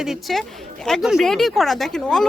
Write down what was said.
দিচ্ছে, একদম রেডি করা। দেখেন অল।